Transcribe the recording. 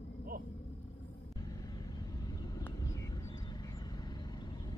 Oh.